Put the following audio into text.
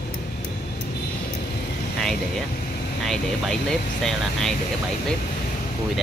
Hai đĩa 7 líp, xe là 2 đĩa 7 líp, cùi.